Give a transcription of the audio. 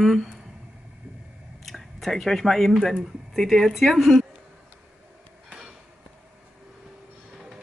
Zeige ich euch mal eben, dann seht ihr jetzt hier.